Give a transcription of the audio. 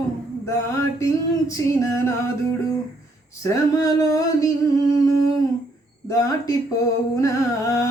దాటించిన నాదుడు శ్రమలో నిన్ను దాటిపోవునా?